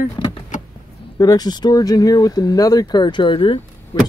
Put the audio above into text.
Got extra storage in here with another car charger, which